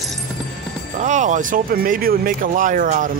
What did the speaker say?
Oh, I was hoping maybe it would make a liar out of